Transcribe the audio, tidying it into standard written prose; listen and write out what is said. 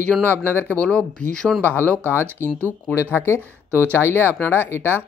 এই জন্য আপনাদেরকে বলবো ভীষণ ভালো কাজ কিন্তু করে থাকে। তো চাইলে আপনারা এটা